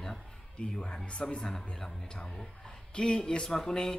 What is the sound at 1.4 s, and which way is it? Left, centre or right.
Speech, centre.